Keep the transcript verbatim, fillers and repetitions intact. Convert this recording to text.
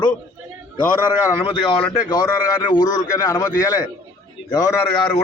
Governor గారు అనుమతి కావాలంటే గవర్నర్ గారిని ఊరూరికనే అనుమతి ఇవ్వలే. గవర్నర్ గారు.